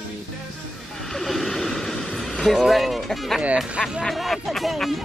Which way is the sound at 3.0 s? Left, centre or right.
Centre.